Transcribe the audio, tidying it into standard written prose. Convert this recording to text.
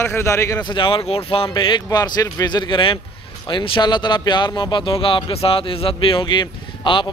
खरीदारी करें सजावल गोट फार्म पे, एक बार सिर्फ विज़िट करें और इंशाअल्लाह ताला प्यार मोहब्बत होगा आपके साथ, इज़्ज़त भी होगी। आप।